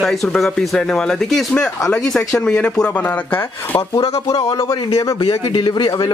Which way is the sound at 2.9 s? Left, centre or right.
Left.